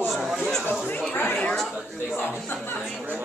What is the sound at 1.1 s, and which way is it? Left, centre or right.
Chatter, left.